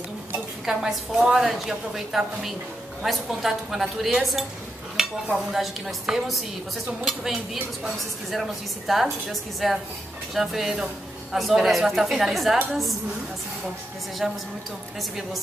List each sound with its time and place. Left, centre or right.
0.7 s a woman's voice: centre
14.2 s a woman's voice: centre